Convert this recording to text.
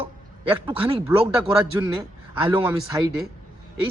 একটুখানি ব্লগটা করার জন্যে আইলাম আমি সাইডে। এই।